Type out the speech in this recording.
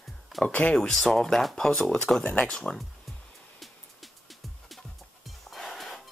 Okay, we solved that puzzle. Let's go to the next one.